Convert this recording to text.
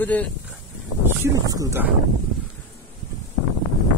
れで汁作るか。